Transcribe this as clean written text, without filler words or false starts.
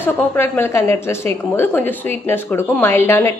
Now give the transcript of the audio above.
So coconut milk அந்த இடத்துல சேர்க்கும் போது கொஞ்சம் ஸ்வீட்னஸ் கொடுக்கும், மைல்டான.